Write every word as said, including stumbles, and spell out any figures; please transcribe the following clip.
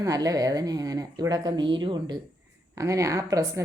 നല്ല വേദനയാണ്. അങ്ങനെ ഇവിടെയൊക്കെ നീരുമുണ്ട്. അങ്ങനെ ആ പ്രശ്നം.